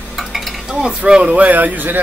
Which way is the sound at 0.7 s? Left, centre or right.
Centre.